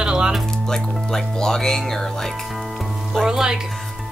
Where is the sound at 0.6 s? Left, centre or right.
Centre.